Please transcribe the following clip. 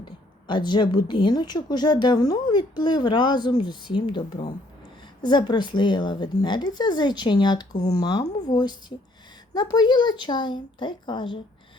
Адже будиночок уже давно відплив разом з усім добром. Запросила ведмедиця зайченяткову маму в гості, напоїла чаєм та й каже.